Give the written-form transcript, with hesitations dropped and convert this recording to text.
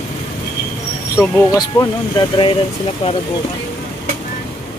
So bukas po, no, dadry run sila para bukas.